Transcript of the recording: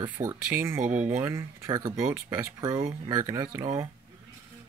14, Mobile 1, Tracker Boats, Bass Pro, American Ethanol.